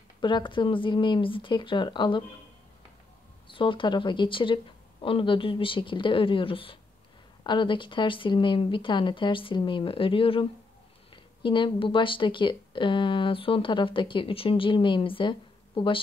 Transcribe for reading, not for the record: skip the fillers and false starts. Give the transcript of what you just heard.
Bıraktığımız ilmeğimizi tekrar alıp sol tarafa geçirip onu da düz bir şekilde örüyoruz. Aradaki ters ilmeğimi, bir tane ters ilmeğimi örüyorum. Yine bu baştaki son taraftaki üçüncü ilmeğimizi bu baş.